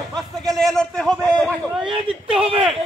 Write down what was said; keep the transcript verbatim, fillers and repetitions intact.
বাঁচতে গেলে লড়তে হবে, দিতে হবে।